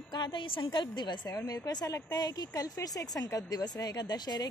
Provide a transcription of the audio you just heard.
कहा था ये संकल्प दिवस है और मेरे को ऐसा लगता है कि कल फिर से एक संकल्प दिवस रहेगा दशहरे।